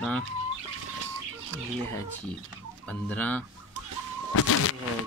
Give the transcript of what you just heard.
ये है जी 15, ये है।